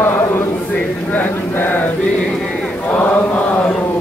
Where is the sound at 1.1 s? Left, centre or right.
Left.